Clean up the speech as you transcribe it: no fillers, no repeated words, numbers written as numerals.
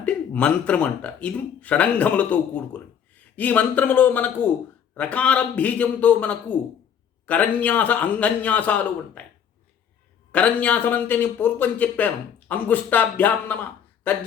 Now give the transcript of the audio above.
అంటే మంత్రం అంట. ఇది షడంగములతో కూడుకుని. ఈ మంత్రములో మనకు రకార బీజంతో మనకు కరన్యాస అంగన్యాసాలు ఉంటాయి. కరన్యాసం అంటే నేను పూర్వం చెప్పాను. అంగుష్టాభ్యాం నమ.